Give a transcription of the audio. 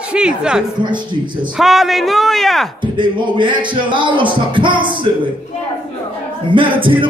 Jesus. In Christ Jesus. Hallelujah. Today, Lord, we ask you allow us to constantly meditate.